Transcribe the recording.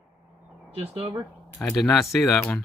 Just over. I did not see that one.